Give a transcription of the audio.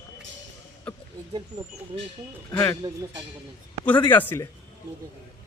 হ্যাঁ, কোথা থেকে আসছিলে?